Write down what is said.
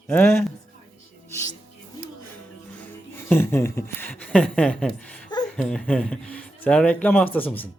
He? Şşt. Sen reklam hastası mısın?